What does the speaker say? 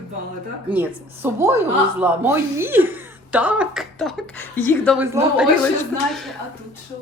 Бали, так? Ні, з собою везла, мої. Так. Їх довезла в Ну, ось що тарілочку. значить, а тут що?